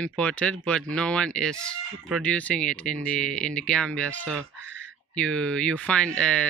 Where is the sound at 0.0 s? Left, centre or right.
Centre.